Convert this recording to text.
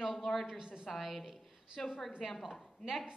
A larger society. So for example, next